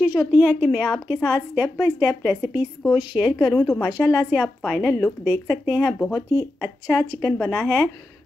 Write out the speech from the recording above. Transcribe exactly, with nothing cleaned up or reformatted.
कोशिश होती है कि मैं आपके साथ step by step recipes को शेयर करूं। तो माशाल्लाह से आप फाइनल लुक देख सकते हैं, बहुत ही अच्छा चिकन बना है।